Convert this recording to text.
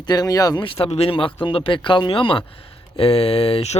Yazmış. Tabii benim aklımda pek kalmıyor ama.